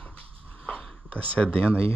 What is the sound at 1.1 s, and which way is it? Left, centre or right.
Speech, left.